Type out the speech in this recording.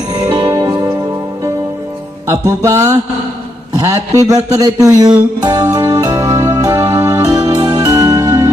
അപ്പൂപ്പ, happy birthday to you.